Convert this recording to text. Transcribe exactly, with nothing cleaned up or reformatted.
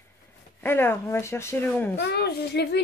Alors, on va chercher le onze. onze, je l'ai vu.